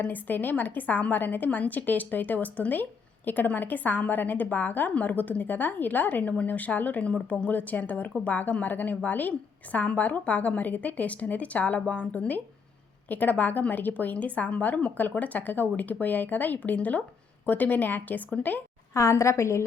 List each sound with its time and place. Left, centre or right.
0.0 s a woman's voice: left
18.9 s a woman's voice: left